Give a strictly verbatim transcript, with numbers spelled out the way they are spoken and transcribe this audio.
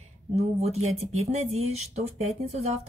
Ну вот я теперь надеюсь, что в пятницу завтра.